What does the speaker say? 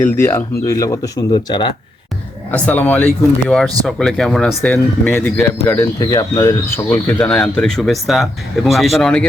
Healthy, আলহামদুলিল্লাহ, কত সুন্দর চারা। আসসালামু আলাইকুম ভিউয়ার্স, সকলে কেমন আছেন? মেহেদি গ্র্যাব গার্ডেন থেকে আপনাদের সকলকে জানাই আন্তরিক শুভেচ্ছা। এবং আপনারা অনেকে